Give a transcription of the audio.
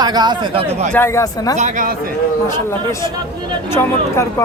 জায়গা আছে দাদু ভাই, জায়গা আছে না? জায়গা আছে। মাশাআল্লাহ, বেশ চমৎকার।